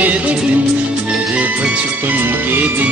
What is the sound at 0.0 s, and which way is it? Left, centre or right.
Music, right.